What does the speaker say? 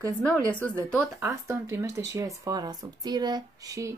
Când zmeul e sus de tot, Aston primește și el sfoara subțire și